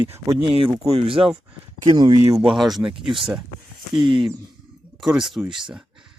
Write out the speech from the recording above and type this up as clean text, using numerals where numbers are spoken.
Однією рукою взяв, кинув її в багажник і все. І користуєшся.